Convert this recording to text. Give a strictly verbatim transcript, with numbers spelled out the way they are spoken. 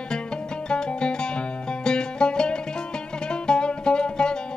(no speech)